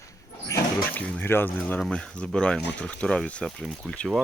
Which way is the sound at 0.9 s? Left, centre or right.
Left.